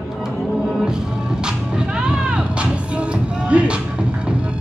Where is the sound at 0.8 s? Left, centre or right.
Centre.